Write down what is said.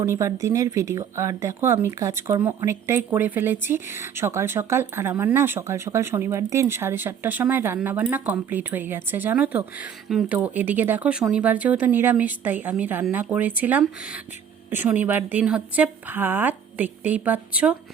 শনিবার দিনের ভিডিও। আর দেখো আমি কাজকর্ম অনেকটাই করে ফেলেছি সকাল সকাল। আর আমার না সকাল সকাল শনিবার দিন 7:30টার সময় রান্না বান্না কমপ্লিট হয়ে গেছে, জানো তো। তো এদিকে দেখো শনিবার যেহেতু নিরামিষ, তাই আমি রান্না করেছিলাম শনিবার দিন হচ্ছে ভাত, দেখতেই পাচ্ছ।